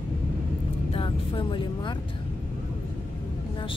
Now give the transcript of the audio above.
Так, Family Mart. Наш.